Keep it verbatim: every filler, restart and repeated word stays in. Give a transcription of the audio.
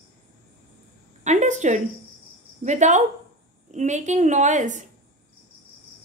Understood? Without making noise.